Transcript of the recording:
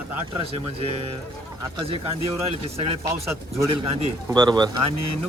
आता 1800 म्हणजे आता जे कांदे येऊ राहिले ते सगळे पावसात झोडेल कांदे. आणि.